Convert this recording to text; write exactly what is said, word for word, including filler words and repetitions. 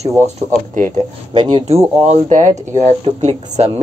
You want to update. When you do all that, you have to click submit.